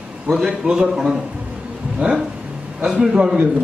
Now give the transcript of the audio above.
Project close out பண்ணணும். அஸ்பில் drawing இருக்கணும்.